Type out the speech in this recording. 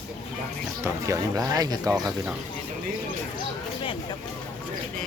นักท่องเที่ยวยังหลายคือเก่าครับพี่น้อง